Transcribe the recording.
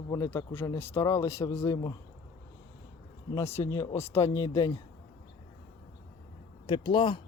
Вони так уже не старалися в зиму. У нас сьогодні останній день тепла.